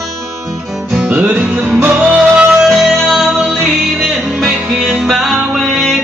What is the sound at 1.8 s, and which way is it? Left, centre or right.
Music, right.